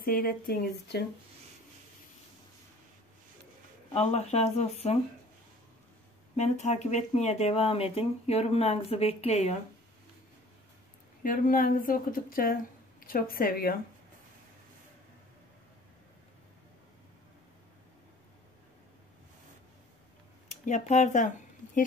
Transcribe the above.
Seyrettiğiniz için Allah razı olsun. Beni takip etmeye devam edin. Yorumlarınızı bekliyorum. Yorumlarınızı okudukça çok seviyorum. Yapar da hiç.